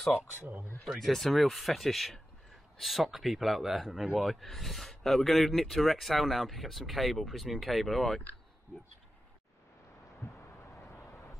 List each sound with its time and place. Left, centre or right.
0.9 s speech: centre
10.2 s a sound: left
10.8 s vehicle: left